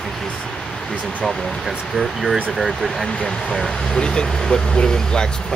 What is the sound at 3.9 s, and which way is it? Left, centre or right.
Speech, left.